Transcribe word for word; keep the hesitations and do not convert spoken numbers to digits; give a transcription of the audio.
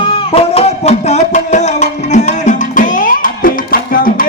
ஒரு பொட்ட புள்ள உன்னை நம்பி அடி தங்கமே.